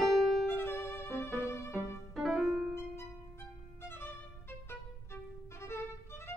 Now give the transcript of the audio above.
(no speech)